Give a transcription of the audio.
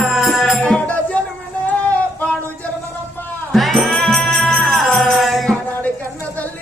ఆడ జన్మనే పాడు జన్మనమ్మా. ఆనాడు కన్న తల్లి.